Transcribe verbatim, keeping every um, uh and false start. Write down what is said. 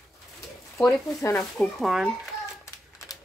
forty percent off coupon.